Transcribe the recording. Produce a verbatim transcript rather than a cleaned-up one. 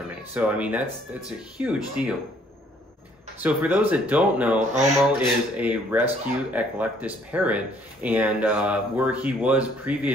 Me. So, I mean, that's, that's a huge deal. So for those that don't know, Elmo is a rescue Eclectus parrot, and uh, where he was previously.